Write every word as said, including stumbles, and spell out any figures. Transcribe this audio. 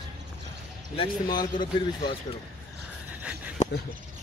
Next इस्तेमाल करो, फिर विश्वास करो।